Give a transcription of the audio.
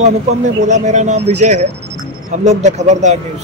अनुपम ने बोला, मेरा नाम विजय है, हम लोग द खबरदार न्यूज़।